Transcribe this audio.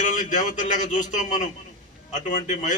మహిళల్ని దేవతల్లాగా చూస్తాం మనం. అటువంటి మహిళ.